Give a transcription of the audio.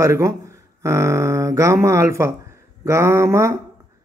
இருக்கும். Gamma alpha, gamma.